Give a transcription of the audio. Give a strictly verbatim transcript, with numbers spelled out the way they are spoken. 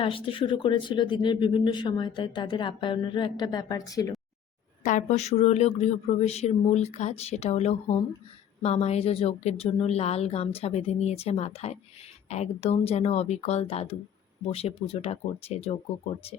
আসতে শুরু করেছিল দিনের বিভিন্ন সময়, তাই তাদের আপ্যায়নেরও একটা ব্যাপার ছিল। তারপর শুরু হলো গৃহপ্রবেশের মূল কাজ, সেটা হলো হোম। মামা এজো যজ্ঞের জন্য লাল গামছা বেঁধে নিয়েছে মাথায়, একদম যেন অবিকল দাদু বসে পুজোটা করছে, যজ্ঞ করছে।